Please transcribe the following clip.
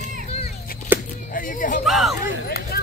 There you go.